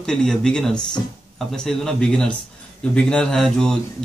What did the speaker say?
के लिए, बिगिनर्स, आपने सही सुना, बिगिनर्स, जो बिगिनर हैं, जो।